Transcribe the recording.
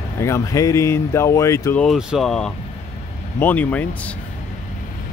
And I'm heading that way to those monuments.